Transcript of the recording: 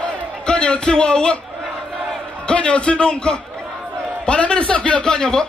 Ganya ziwawa. Ganya zinunka. Pala amene sagwira ganya pa.